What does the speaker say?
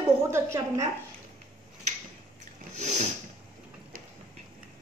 बहुत अच्छा बना है।